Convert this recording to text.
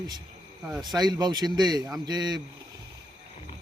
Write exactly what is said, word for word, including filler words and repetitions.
अ, साहिल भाऊ शिंदे, आमचे.